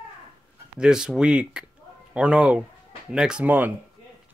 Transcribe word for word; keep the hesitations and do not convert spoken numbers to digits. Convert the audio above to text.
This week. Or no, next month.